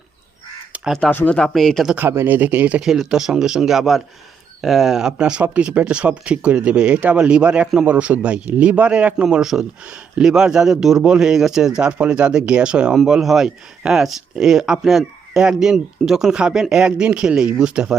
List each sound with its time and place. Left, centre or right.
1.0 s speech: centre
2.0 s a man's voice: right
2.8 s a man's voice: centre
11.8 s speech: centre